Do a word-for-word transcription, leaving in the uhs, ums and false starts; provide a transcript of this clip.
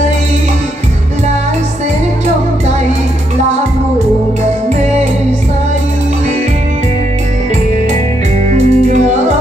Lá xế trong tay, lá ngủ ngẩn mê say.